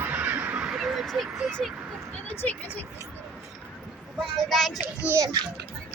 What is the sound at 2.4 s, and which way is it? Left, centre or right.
Speech, left.